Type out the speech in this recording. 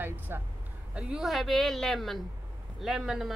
Light सा। और you है बे लेमन, लेमन में।